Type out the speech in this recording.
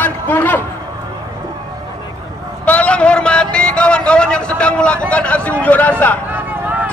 Buruh. Tolong hormati kawan-kawan yang sedang melakukan aksi unjuk rasa.